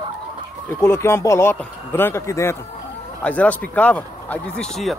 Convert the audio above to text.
Eu coloquei uma bolota branca aqui dentro. Aí elas picavam, aí desistia.